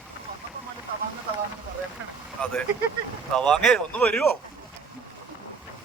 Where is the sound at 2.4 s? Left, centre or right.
Centre.